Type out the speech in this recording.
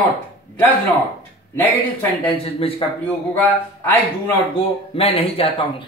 Does not, negative sentences में इसका प्रयोग होगा। I do not go, मैं नहीं जाता हूं।